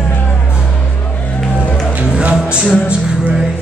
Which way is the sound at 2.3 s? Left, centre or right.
Centre.